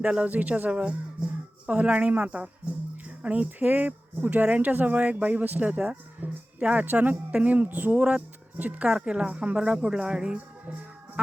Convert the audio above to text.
डलहौजीच्या जवळ पहलाणी माता. आणि इथे पुजाऱ्यांच्या जवळ एक बाई बसल्या होत्या. त्या अचानक त्यांनी जोरात चित्कार केला, हंबरडा फोडला आणि.